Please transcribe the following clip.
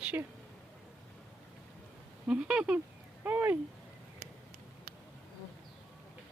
Ще. Ой.